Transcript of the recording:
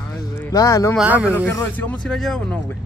Nah, no mames, güey. No, pero qué rollo, ¿sí vamos a ir allá o no, güey?